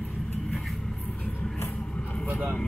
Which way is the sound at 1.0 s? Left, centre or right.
Left.